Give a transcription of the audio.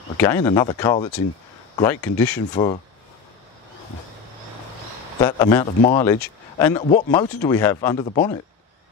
Again, another car that's in great condition for that amount of mileage. And what motor do we have under the bonnet?